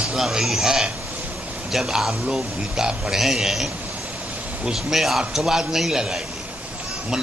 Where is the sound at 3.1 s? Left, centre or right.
Centre.